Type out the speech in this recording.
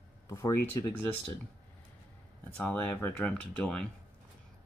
Before YouTube existed. That's all I ever dreamt of doing.